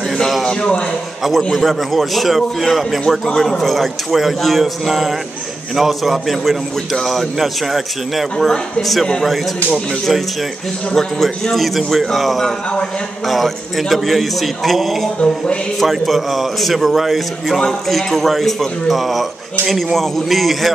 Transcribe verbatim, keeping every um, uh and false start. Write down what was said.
And um, I work with Reverend Horace Sheffield. I've been working with him for like twelve years now. And also I've been with him with the uh, National Action Network, Civil Rights Organization, working with, even with uh, uh, N double A C P, fight for uh, civil rights, you know, equal rights for uh, anyone who needs help.